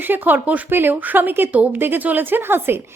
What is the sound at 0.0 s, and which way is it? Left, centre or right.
A woman's voice, right.